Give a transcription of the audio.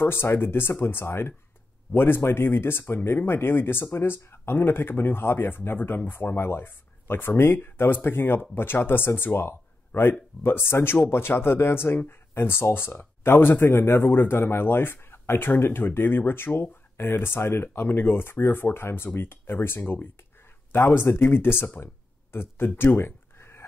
First side, the discipline side, what is my daily discipline? Maybe my daily discipline is I'm going to pick up a new hobby I've never done before in my life. Like for me, that was picking up bachata sensual, right? But sensual bachata dancing and salsa. That was a thing I never would have done in my life. I turned it into a daily ritual and I decided I'm going to go 3 or 4 times a week, every single week. That was the daily discipline, the doing.